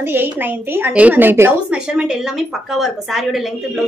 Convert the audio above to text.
வந்து 890 and 890. Blouse measurement எல்லாமே பக்காவா இருக்கும். சாரியோட லெங்த், பிளவுஸ்.